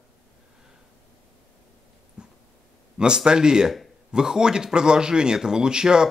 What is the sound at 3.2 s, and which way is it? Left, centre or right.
Speech, centre.